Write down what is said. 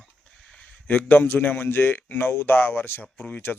एकदम जुन्या म्हणजे 9-10 वर्षापूर्वीच्या.